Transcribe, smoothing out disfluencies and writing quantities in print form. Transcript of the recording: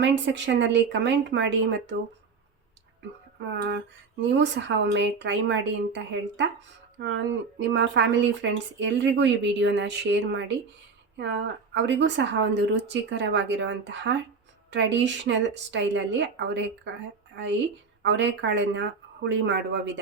Comment ಸೆಕ್ಷನ್ನಲ್ಲಿ comment ಮಾಡಿ ಮತ್ತು ನೀವು ಸಹ ಒಮ್ಮೆ ಟ್ರೈ ಮಾಡಿ ಅಂತ ಹೇಳ್ತಾ, ನಿಮ್ಮ ಫ್ಯಾಮಿಲಿ, ಫ್ರೆಂಡ್ಸ್ ಎಲ್ರಿಗೂ ಈ ವಿಡಿಯೋನ ಶೇರ್ ಮಾಡಿ. ಅವರಿಗೂ ಸಹ ಒಂದು ರುಚಿಕರವಾಗಿರುವಂತಹ ಟ್ರೆಡಿಷ್ನಲ್ ಸ್ಟೈಲಲ್ಲಿ ಅವರೆಕಾಳನ್ನು ಹುಳಿ ಮಾಡುವ ವಿಧಾನ.